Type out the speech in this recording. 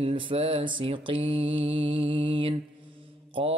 الفاسقين.